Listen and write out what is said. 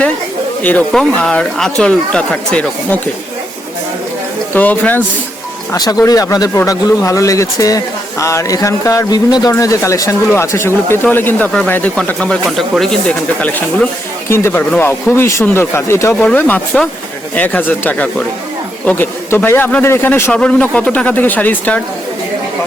এরকম, আর আঁচলটা থাকছে এরকম। ওকে, তো ফ্রেন্ডস, আশা করি আপনাদের প্রোডাক্টগুলো ভালো লেগেছে। আর এখানকার বিভিন্ন ধরনের যে কালেকশনগুলো আছে সেগুলো পেতে হলে কিন্তু আপনার ভাইদের contact number contact করে কিন্তু এখানকার কালেকশনগুলো কিনতে পারবেন। ওয়াও, খুবই সুন্দর কাজ। এটাও পড়বে মাত্র 1000 টাকা করে। ওকে, তো ভাইয়া, আপনাদের এখানে সর্বনিম্ন কত টাকা থেকে শাড়ি স্টার্ট?